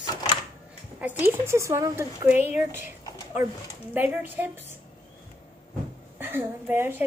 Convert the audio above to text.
As defense is one of the greater or better tips.